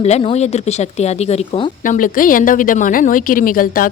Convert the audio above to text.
நோய் எதிர்ப்பு சக்தி அதிகரிக்கும். நம்மளுக்கு எந்த விதமான நோய் கிருமிகள்.